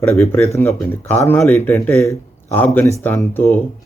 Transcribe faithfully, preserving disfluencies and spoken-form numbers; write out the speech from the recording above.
ఇక్కడ విపరీతంగా పోయింది. కారణాలు ఏంటంటే ఆఫ్ఘనిస్తాన్తో.